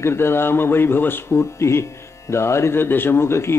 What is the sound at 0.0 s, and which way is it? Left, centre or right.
Speech, left.